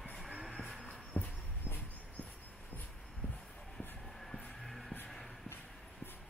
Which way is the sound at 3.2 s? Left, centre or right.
Left.